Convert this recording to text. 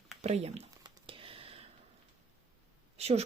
Приємно. Що ж,